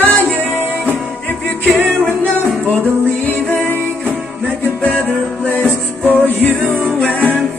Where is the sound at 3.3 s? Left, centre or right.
Left.